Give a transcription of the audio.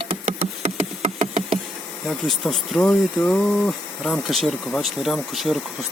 Якось там строїть, о, рамка широко, бачите, рамку широко.